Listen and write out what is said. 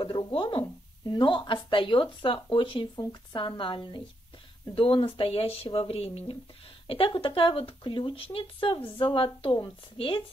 По-другому, но остается очень функциональной до настоящего времени. Итак, вот такая вот ключница в золотом цвете.